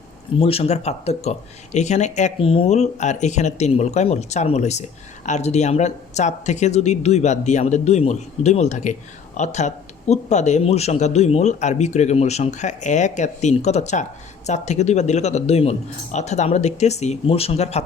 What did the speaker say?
মূল সংখ্যার পার্থক্য, এখানে 1 মূল আর এখানে 3 মূল, কয় মূল? 4 মূল হয়েছে। আর যদি আমরা 4 থেকে যদি 2 বাদ দিই আমাদের 2 মূল, 2 মূল থাকে। অর্থাৎ উৎপাদে মূল সংখ্যা 2 মূল আর বিক্রয়কের মূল সংখ্যা 1 আর 3 কত? 4। 4 থেকে 2 বাদ দিলে কত? 2 মূল। অর্থাৎ আমরা দেখতেছি মূল সংখ্যার।